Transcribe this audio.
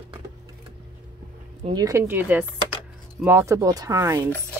And you can do this multiple times.